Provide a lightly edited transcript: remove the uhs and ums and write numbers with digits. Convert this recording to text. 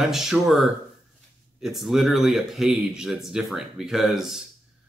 I'm sure it's literally a page that's different because